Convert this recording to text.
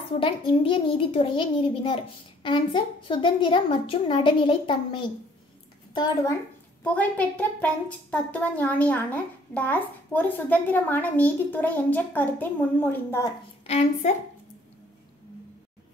உடன் இந்திய நீதித்துறையை நிறுவினர்? ஆன்சர் சுதந்திரம் மற்றும் நடுநிலைத்தன்மை. தேர்ட் ஒன், புகழ்பெற்ற பிரெஞ்சு தத்துவ ஞானியான டேஸ் ஒரு சுதந்திரமான நீதித்துறை என்ற கருத்தை முன்மொழிந்தார். ஆன்சர்.